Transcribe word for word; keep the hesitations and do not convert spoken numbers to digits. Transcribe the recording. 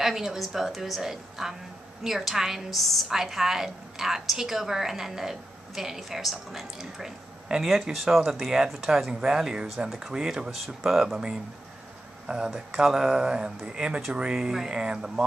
I mean, it was both. It was a um, New York Times iPad app takeover and then the Vanity Fair supplement in print. And yet you saw that the advertising values and the creative was superb. I mean, uh, the color and the imagery Right. and the